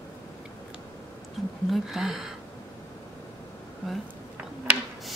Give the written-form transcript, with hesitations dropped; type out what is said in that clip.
겁나 예쁘다. 왜?